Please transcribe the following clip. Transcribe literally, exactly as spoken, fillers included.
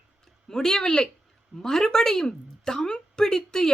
முடியவில்லை. மறுபடியும் தம் பிடித்து.